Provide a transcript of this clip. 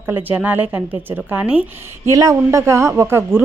జనాలే కనిపించరు. కానీ ఇలా ఉండగా ఒక గురు.